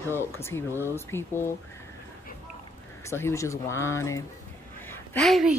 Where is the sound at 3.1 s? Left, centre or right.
Centre.